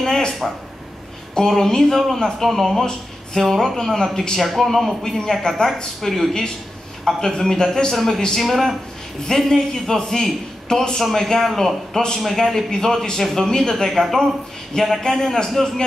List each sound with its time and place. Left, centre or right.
0.0 s a sound: centre
1.5 s speech: centre
2.4 s speech: centre
4.4 s a man's voice: centre